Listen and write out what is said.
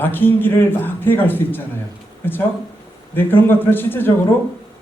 막힌 길을 막 피해갈 수 있잖아요. 그렇죠? 네, 그런 것들은 실제적으로.